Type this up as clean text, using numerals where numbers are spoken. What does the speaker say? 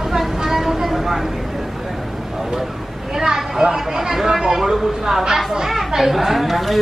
మొగోళ్ళు కూర్చుని.